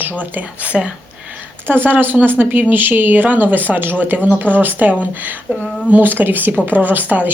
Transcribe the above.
Все. Та зараз у нас на півдні ще і рано висаджувати, воно проросте, вон, мускарі всі попроростали.